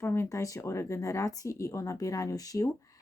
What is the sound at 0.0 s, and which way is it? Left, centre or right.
Speech, left.